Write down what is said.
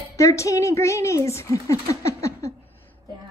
They're teeny greenies.